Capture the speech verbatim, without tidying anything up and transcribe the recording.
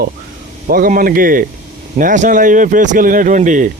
ఒక మనకి national highway face కలిగినటువంటి.